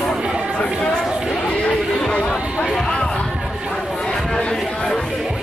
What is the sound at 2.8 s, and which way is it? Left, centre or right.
Chatter, left.